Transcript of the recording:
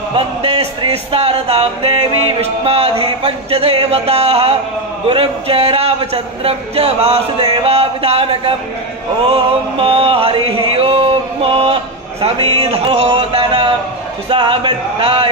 वन्दे श्रीशारदां देवी विष्णाधि पञ्चदेवताः गुरुं च रामचन्द्रं च वासुदेवाविधानकम्। ॐ हरिः ॐ समीधोदन सुसामित्ताय।